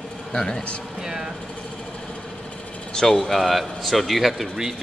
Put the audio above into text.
Oh, nice. Yeah. So do you have to read?